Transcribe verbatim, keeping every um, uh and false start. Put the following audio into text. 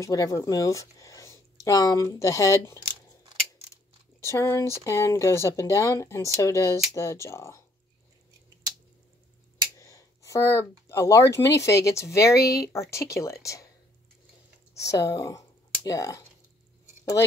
Whatever move. Um, the head turns and goes up and down, and so does the jaw. For a large minifig, it's very articulate. So, yeah. The legs